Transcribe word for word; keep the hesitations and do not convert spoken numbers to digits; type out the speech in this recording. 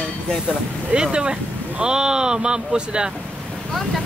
Itulah. Itu meh. Oh, mampus dah.